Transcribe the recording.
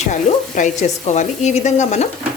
నిమిషాలు ఫ్రై చేసుకోవాలి. ఈ విధంగా మనం